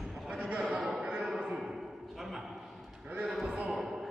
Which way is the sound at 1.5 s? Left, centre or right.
Centre.